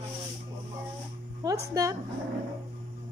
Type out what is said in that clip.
What's that?